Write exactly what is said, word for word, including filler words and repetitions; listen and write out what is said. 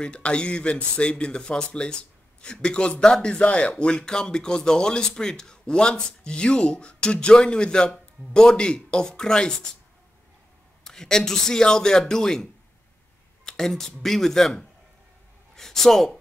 Are you even saved in the first place? Because that desire will come because the Holy Spirit wants you to join with the body of Christ and to see how they are doing and be with them. So